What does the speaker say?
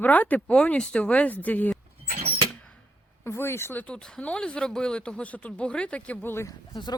Брати повністю весь двір. Вийшли тут ноль зробили, того що тут бугри такі були.